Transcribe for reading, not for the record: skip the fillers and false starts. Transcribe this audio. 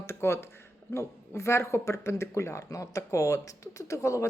Так от, ну, верхо перпендикулярно, от тако от. Тут голова.